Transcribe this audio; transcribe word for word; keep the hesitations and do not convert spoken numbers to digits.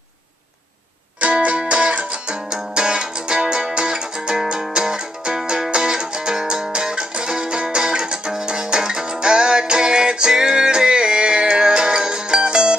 I can't do this.